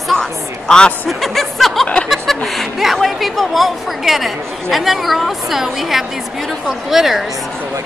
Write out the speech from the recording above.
Sauce. Awesome. So that way people won't forget it. And then we have these beautiful glitters.